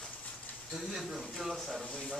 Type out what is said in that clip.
Entonces yo le pregunté a los argüinos.